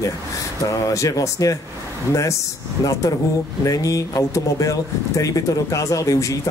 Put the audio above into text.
Že vlastně dnes na trhu není automobil, který by to dokázal využít.